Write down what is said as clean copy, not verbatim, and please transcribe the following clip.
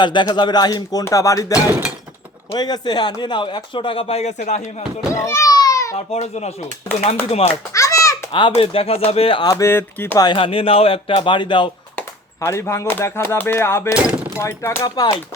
দেখা যাবে রাহিম কোনটা বাড়ি দেয়। হয়ে গেছে, হ্যাঁ নিয়ে নাও, 100 টাকা পাই গেছে রাহিম। হ্যাঁ চলে যাও, তারপরে জন আসো। তো নাম কি তোমার? আবেদ। দেখা যাবে আবেদ কি পায়। হ্যাঁ নিয়ে নাও, একটা বাড়ি দাও, হাড়ি ভাঙো। দেখা যাবে আবেদ কয় টাকা পায়।